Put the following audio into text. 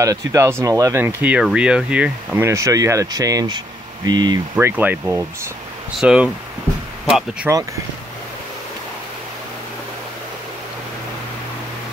Got a 2011 Kia Rio here. I'm going to show you how to change the brake light bulbs. So, pop the trunk.